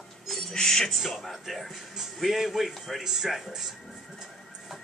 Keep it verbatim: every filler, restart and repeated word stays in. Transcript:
It's a shitstorm out there. We ain't waiting for any stragglers.